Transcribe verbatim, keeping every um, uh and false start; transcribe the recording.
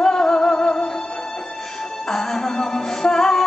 I'll find.